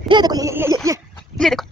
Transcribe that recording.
ये देखो, ये देखो।